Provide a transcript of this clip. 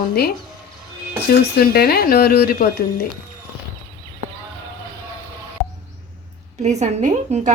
ఉంది, చూస్తుంటేనే నోరు ఊరిపోతుంది. ప్లీజ్ అండి, ఇంకా.